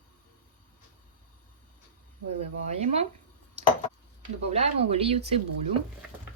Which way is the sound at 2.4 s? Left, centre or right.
Right.